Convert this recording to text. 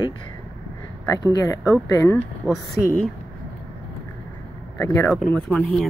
If I can get it open, we'll see. If I can get it open with one hand.